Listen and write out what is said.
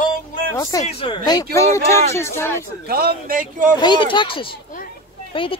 Long live Okay. Caesar! Pay your taxes, Tommy. Come make your Pay the taxes. Pay the